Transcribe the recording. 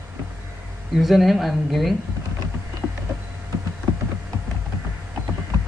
Username I am giving.